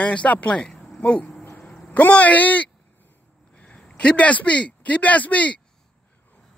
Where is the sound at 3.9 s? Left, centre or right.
Left.